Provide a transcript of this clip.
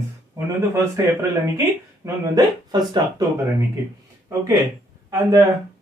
ஒன்று வந்து 1 ஏப்ரல் அன்னைக்கு, இன்னொன்று வந்து 1 அக்டோபர் அன்னைக்கு. ஓகே, அந்த